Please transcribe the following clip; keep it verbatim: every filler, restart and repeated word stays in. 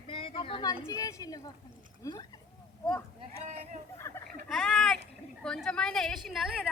పాప మంచిగా వేసిండు పాప. కొంచెమైనా వేసిండా లేదా?